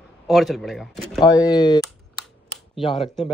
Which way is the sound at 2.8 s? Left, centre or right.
Left.